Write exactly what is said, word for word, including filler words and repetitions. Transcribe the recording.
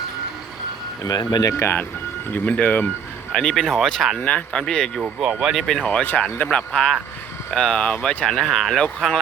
เห็นไหมบรรยากาศอยู่เหมือนเดิม อันนี้เป็นหอฉันนะ ตอนพี่เอกอยู่บอกว่านี่เป็นหอฉันสำหรับพระเอ่อไว้ฉันอาหารแล้วข้าง